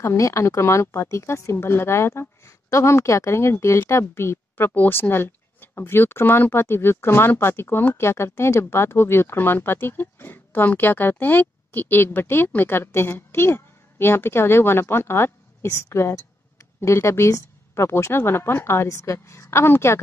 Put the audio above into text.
हमने अनुक्रमानुपाती का सिंबल लगाया था। तो अब हम क्या करेंगे, delta B proportional, अब व्युत्क्रमानुपाती को हम क्या करते हैं, जब बात हो व्युत्क्रमानुपाती की तो हम क्या करते हैं कि एक बटे में करते हैं, ठीक है। यहाँ पे क्या हो जाएगा 1 upon r square, delta B is proportional 1 upon r square। अब हम क्या